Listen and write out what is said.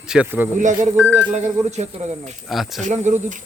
76,000। 2 লাখের গরু, 1 লাখের গরু 76,900। আচ্ছা। এগুলো গরু দুধ।